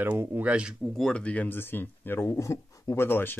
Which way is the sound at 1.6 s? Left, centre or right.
Left.